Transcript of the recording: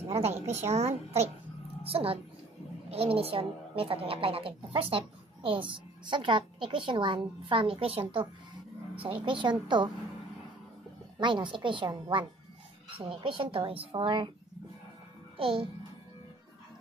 Meron tayong equation 3. Sunod, elimination method yung apply natin. The first step is subtract equation 1 from equation 2. So, equation 2 minus equation 1. So, equation 2 is 4a.